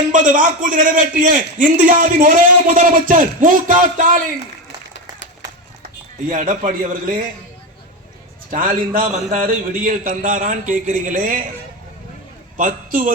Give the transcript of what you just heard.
80 வாக்குறுதி நிறைவேற்றிய இந்தியாவின் ஒரே முதலமைச்சர் மு.க. ஸ்டாலின். ஐயா எடப்பாடி அவர்களே, ஸ்டாலின் தான் வந்தாரு விடியல் தந்தாரான்னு கேட்கிறீங்களே, 10